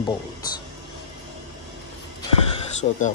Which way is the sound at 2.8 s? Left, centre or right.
Centre.